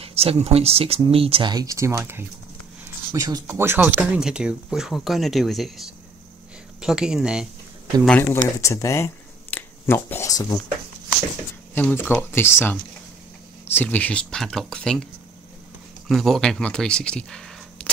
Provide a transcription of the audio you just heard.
7.6 meter HDMI cable, which I was going to do with it is plug it in there, then run it all the way over to there. Not possible. Then we've got this Sid Vicious padlock thing. Another water game for my 360.